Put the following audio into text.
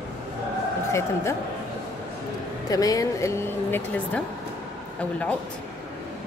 الخاتم ده، كمان ال necklace ده أو العقد.